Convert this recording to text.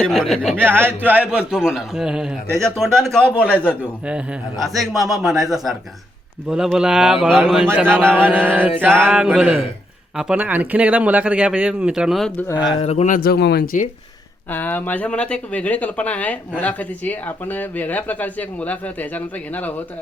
बोलले. मी आहे तू आहे बोलतो म्हणा. त्याच्या तोंडानं केव्हा बोलायचा तो, असं एक मामा म्हणायचा सारखा. बोला बोला बाळूमामांच्या नावानं चांग भलं. आपण आणखीन एकदा मुलाखत घ्या पाहिजे मित्रांनो, रघुनाथ जोग मामांची. माझ्या मनात एक वेगळी कल्पना आहे मुलाखतीची. आपण वेगळ्या प्रकारची एक मुलाखत याच्यानंतर घेणार आहोत.